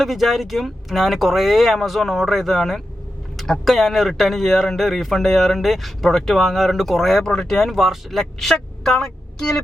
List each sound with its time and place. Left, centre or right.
0.0 s speech: centre